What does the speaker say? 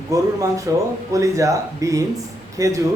গরুর মাংস, কলিজা, বিনস, খেজুর।